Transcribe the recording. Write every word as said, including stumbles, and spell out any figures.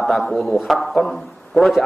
Taqulu haqqan. Kula.